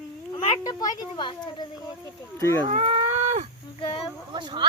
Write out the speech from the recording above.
আমার একটা পয়টি দিবা ছোট দিকে কেটে। ঠিক আছে।